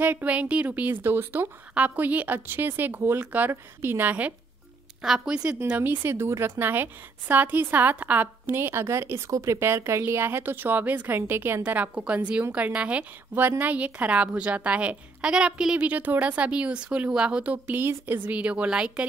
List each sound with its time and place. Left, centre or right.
0.0 s a woman's voice: right
1.7 s a woman's voice: right
5.0 s a woman's voice: centre
5.8 s speech: right
6.6 s a woman's voice: right
13.3 s a woman's voice: right
17.6 s a woman's voice: right